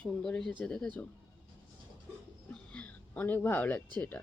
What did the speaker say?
সুন্দর এসেছে, দেখেছো? অনেক ভালো লাগছে এটা।